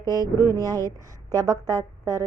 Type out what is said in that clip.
काही गृहिणी आहेत त्या बघतात. तर.